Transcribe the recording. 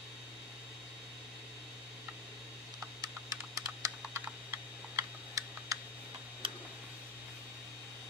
(no speech)